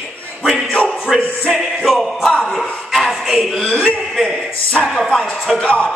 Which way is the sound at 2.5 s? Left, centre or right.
Centre.